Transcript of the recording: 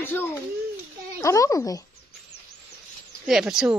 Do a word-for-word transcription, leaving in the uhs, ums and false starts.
เอาลงเลย เอื้อยผัดสู